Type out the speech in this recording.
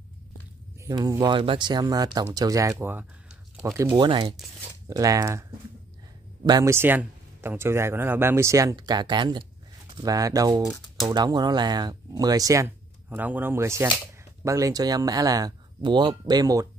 Em voi bác xem tổng chiều dài của cái búa này là 30 cm, tổng chiều dài của nó là 30 cm cả cán, và đầu đóng của nó là 10 cm, đầu đóng của nó 10 cm. Bác lên cho em mã là búa B1.